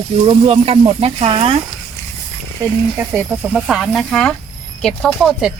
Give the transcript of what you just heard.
อยู่รวมๆกันหมดนะคะ เป็นเกษตรผสมผสานนะคะ เก็บข้าวโพดเสร็จ